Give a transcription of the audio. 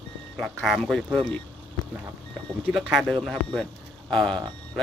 ราคามันก็จะเพิ่มอีกนะครับแต่ผมคิดราคาเดิมนะครับเพื่อน